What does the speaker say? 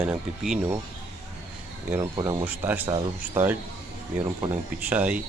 Ng pipino, meron po ng mustasa, mustard, meron po ng pichay.